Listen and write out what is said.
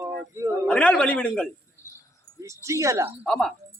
அதனால் வழிவிடுங்கள். இஷ்டிகளா? ஆமா.